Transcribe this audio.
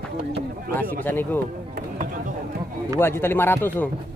Masih bisa nego. 2.500.000 tuh.